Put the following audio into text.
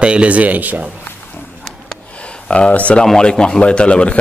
Taelezea inshallah. Assalamu alaikum warahmatullahi taala wabarakatuh.